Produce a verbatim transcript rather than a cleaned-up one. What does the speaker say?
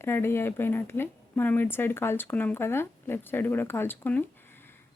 Ready అయిపోయినట్లే. మనం ఇటు side కాల్చుకున్నాం కదా, లెఫ్ట్ సైడ్ కూడా కాల్చుకొని.